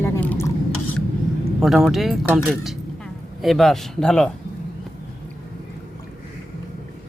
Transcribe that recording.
মোটামুটি কমপ্লিট। এবার ঢালো।